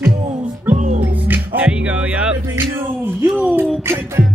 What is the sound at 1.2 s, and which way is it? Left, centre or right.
Music, right.